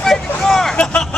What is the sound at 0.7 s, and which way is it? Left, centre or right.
Vehicle, left.